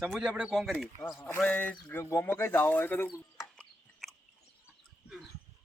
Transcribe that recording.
શંભુજી, આપણે કોમ કરીએ. આપણે ગોમમાં કઈ જાવ હોય કદું.